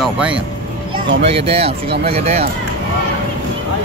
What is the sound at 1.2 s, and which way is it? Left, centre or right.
Speech, centre.